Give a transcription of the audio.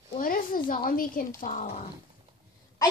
What if a zombie can fall off?